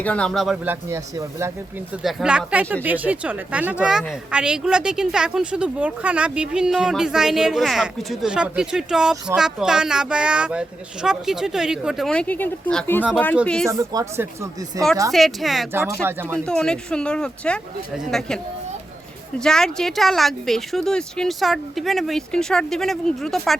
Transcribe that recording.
এই কারণে আমরা আবার ব্ল্যাক নিয়ে আসছি। এবার ব্ল্যাকের প্রিন্ট তো দেখার ব্ল্যাকটাই তো বেশি চলে, তাই না ভাইয়া? হ্যাঁ। আর এগুলোতে কিন্তু এখন শুধু বোরখা না, বিভিন্ন ডিজাইনের, হ্যাঁ, সবকিছু তৈরি করতে সবকিছু টপস, কাপ্তান, আবায়া সবকিছু তৈরি করতে। অনেকে কিন্তু 2 পিস, এখন আবার চলতেছে 1 পিস, আমরা কট সেট চলতেছে। কট সেট, হ্যাঁ, কট সেট কিন্তু অনেক সুন্দর হচ্ছে। দেখেন, যার যেটা লাগবে শুধু স্ক্রিনশট দিবেন এবং দ্রুত।